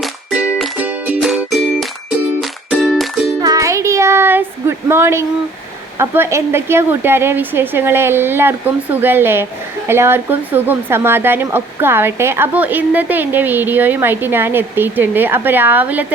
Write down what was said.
Hi dears, good morning. അപ്പോൾ എന്തൊക്കെയാ കൂട്ടുകാരെ വിശേഷങ്ങൾ? എല്ലാവർക്കും സുഖമല്ലേ? എല്ലാവർക്കും സുഖം സമാധാനം ഒക്കെ ആവട്ടെ. അപ്പോൾ ഇന്നത്തെ എന്റെ വീഡിയോയുമായിട്ട് ഞാൻ എത്തിയിട്ടുണ്ട്. അപ്പോൾ രാവിലത്തെ